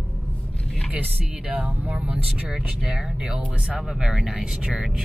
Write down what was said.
You can see the Mormons church there. They always have a very nice church.